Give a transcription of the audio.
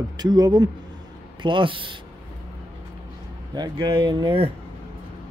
Two of them, plus that guy in there.